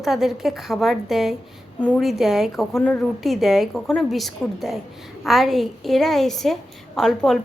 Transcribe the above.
তাদেরকে খাবার দেয়, মুড়ি দেয়, কখনো রুটি দেয়, কখনো বিস্কুট দেয়। আর এরা এসে অল্প অল্প।